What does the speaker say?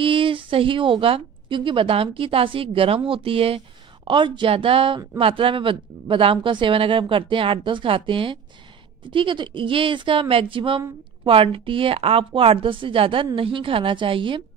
सही होगा, क्योंकि बादाम की तासीर गर्म होती है और ज़्यादा मात्रा में बादाम का सेवन अगर हम करते हैं, 8-10 खाते हैं, ठीक है, तो ये इसका मैक्सिमम क्वांटिटी है, आपको 8-10 से ज़्यादा नहीं खाना चाहिए।